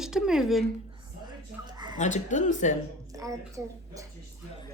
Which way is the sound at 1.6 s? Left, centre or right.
Centre.